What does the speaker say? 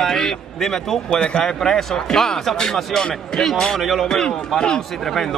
Ahí, dime tú, puedes caer preso. Esas filmaciones de mojones, yo lo veo parado, sí, tremendo.